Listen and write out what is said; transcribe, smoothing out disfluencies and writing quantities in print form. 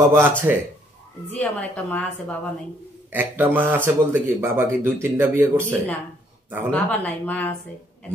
বাবা আছে? জি, আমার একটা মা আছে, বাবা নাই। একটা মা আছে বলতে কি বাবা কি দুই তিনটা বিয়ে করছে? জি না, তাহলে? বাবা নাই, মা আছে।